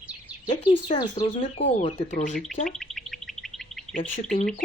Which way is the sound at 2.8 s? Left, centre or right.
Centre.